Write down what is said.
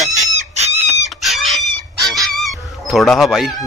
थोड़ा सा भाई।